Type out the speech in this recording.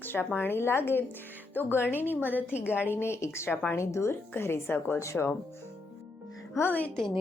Extra પાણી લાગે તો ગળણીની મદદથી ગાળીને એક્સ્ટ્રા પાણી દૂર કરી શકો છો. હવે તેને